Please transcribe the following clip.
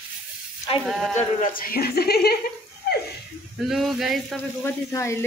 आइफोनको जरुरत छ यहाँ चाहिँ। लु गाइस, तपाईँको कति छ अहिले?